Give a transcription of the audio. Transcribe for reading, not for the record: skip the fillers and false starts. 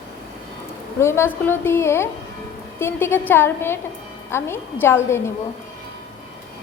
রুই মাছগুলো দিয়ে 3 থেকে 4 মিনিট আমি জাল দিয়ে নেব।